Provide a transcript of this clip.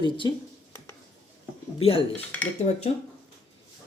দিচ্ছি 42, দেখতে পাচ্ছ?